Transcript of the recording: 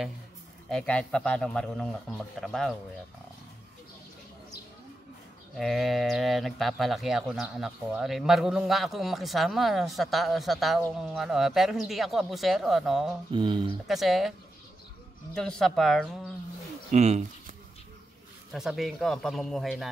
Eh kahit papaano marunong akong magtrabaho. Eh, ano. Eh, nagpapalaki ako ng anak ko. Ari, marunong nga ako makisama sa taong ano, pero hindi ako abusero, ano. Kasi doon sa farm, sasabihin ko ang pamumuhay na.